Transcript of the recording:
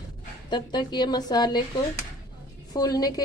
तब तक ये मसाले को फूलने के।